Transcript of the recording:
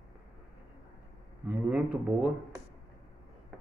Muito boa.